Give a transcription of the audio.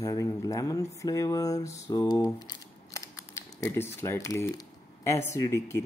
Having lemon flavor, so it is slightly acidic in